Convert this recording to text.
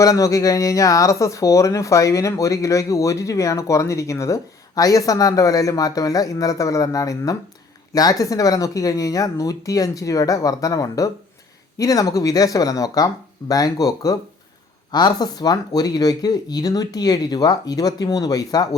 വില നോക്കിക്കഴിഞ്ഞ് കഴിഞ്ഞാൽ RSS 4-നും 5-നും ഒരു കിലോയ്ക്ക് 1 രൂപയാണ് കുറഞ്ഞിരിക്കുന്നത്. ISNRന്റെ വിലയിൽ മാറ്റമില്ല, ഇന്നലത്തെ വില തന്നെയാണ് ഇന്നും. ലാറ്റക്സിന്റെ വില നോക്കിക്കഴിഞ്ഞ് കഴിഞ്ഞാൽ 105 രൂപയുടെ വർധനമുണ്ട്. ഇനി നമുക്ക് വിദേശ വില നോക്കാം. ബാങ്കോക്ക് RSS 1 ഒരു കിലോയ്ക്ക് 207 രൂപ 23 പൈസ.